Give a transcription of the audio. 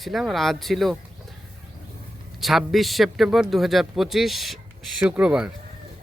ছিলাম। আর আজ ছিল 26 সেপ্টেম্বর 2025 শুক্রবার।